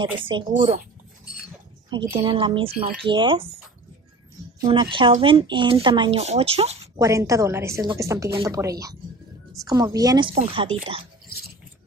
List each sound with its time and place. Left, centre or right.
0.2 s a woman's voice: centre
1.9 s a woman's voice: centre
4.6 s speech: centre
7.0 s a woman's voice: centre